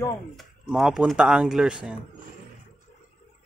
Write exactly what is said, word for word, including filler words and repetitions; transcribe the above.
Mga punta anglers. Ayan.